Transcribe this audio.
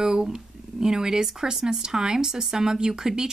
You know, it is Christmas time, so some of you could be